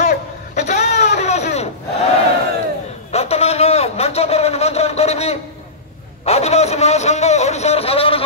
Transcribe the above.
ଜୟ ଆଦିବାସୀ। ବର୍ତ୍ତମାନ ମଞ୍ଚ ଉପରକୁ ନିମନ୍ତ୍ରଣ କରିବି ଆଦିବାସୀ ମହାସଂଘ ଓଡ଼ିଶାର ସାଧାରଣ।